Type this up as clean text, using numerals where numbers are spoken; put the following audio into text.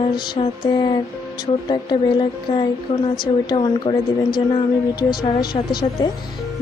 সাথে ছোট্ট একটা বেল আইকন আছে, ওইটা অন করে দিবেন, যেন আমি ভিডিও ছাড়ার সাথে সাথে।